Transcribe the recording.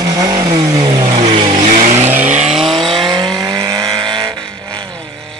(no speech)